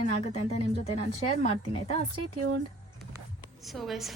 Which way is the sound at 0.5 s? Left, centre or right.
Centre.